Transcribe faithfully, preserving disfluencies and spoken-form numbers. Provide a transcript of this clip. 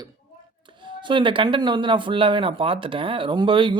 So இந்த கண்டென்ட்டை வந்து நான் ஃபுல்லாகவே நான் பார்த்துட்டேன். ரொம்பவே.